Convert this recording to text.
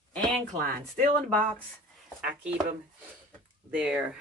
Anne Klein, still in the box. I keep them there.